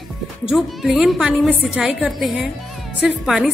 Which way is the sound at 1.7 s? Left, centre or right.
Centre.